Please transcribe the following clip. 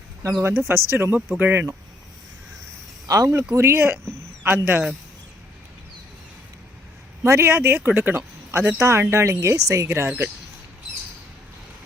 நம்ம வந்து ஃபஸ்ட்டு ரொம்ப புகழணும், அவங்களுக்குரிய அந்த மரியாதையை கொடுக்கணும். அதைத்தான் ஆண்டாள் இங்கே செய்கிறார்கள்.